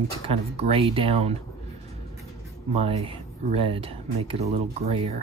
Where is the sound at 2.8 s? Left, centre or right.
Centre.